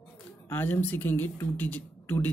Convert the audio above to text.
आज हम सीखेंगे टू।